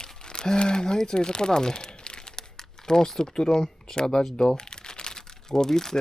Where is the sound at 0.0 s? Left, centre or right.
Left.